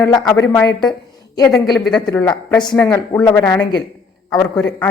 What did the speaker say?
അവരുമായിട്ട് ഏതെങ്കിലും വിധത്തിലുള്ള പ്രശ്നങ്ങൾ ഉള്ളവരാണെങ്കിൽ അവർക്കൊരു